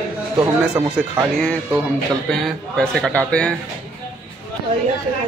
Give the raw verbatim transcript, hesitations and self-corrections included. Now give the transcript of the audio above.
तो हमने समोसे खा लिए हैं, तो हम चलते हैं, पैसे कटाते हैं।